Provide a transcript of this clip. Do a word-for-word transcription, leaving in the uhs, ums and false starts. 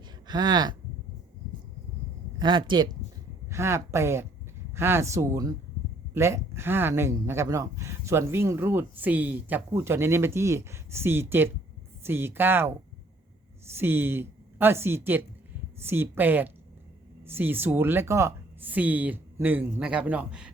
ห้า ห้า เจ็ด ห้า แปด ห้า ศูนย์ และ ห้า หนึ่ง นะครับพี่น้อง ส่วนวิ่งรูด สี่ จับคู่จอเน้นๆไปที่ สี่ เจ็ด สี่ เก้า สี่เออสี่ เจ็ด สี่ แปด สี่ ศูนย์ และก็ สี่ หนึ่ง นะครับพี่น้อง